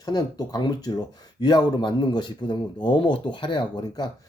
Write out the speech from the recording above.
천연 또 광물질로 유약으로 만든 것이 보면 너무 또 화려하고 그러니까.